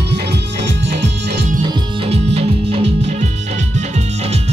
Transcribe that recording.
(no speech)